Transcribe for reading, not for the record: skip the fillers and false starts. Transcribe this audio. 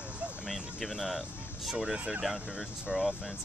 I mean, given a shorter third down conversions for our offense.